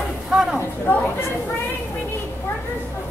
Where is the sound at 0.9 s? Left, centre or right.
Left.